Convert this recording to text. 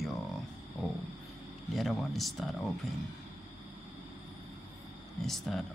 Your, oh, the other one is start open. It start.